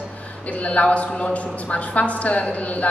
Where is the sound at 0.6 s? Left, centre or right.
Left.